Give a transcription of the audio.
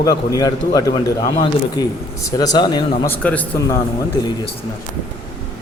కొనియాడుతూ అటువంటి రామానుజులకి శిరస నేను నమస్కరిస్తున్నాను అని తెలియజేస్తున్నారు.